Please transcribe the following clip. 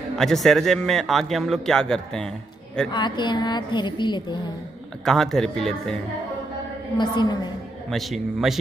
अच्छा, सेराजेम में आके हम लोग क्या करते हैं? आके यहाँ थेरेपी लेते हैं। कहाँ थेरेपी लेते हैं? मशीन में। मशीन।